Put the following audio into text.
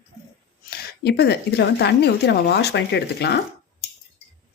இப்போ இதில் வந்து தண்ணி ஊற்றி நம்ம வாஷ் பண்ணிட்டு எடுத்துக்கலாம்.